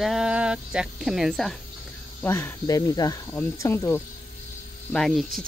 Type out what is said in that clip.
짝짝 하면서 와, 매미가 엄청도 많이.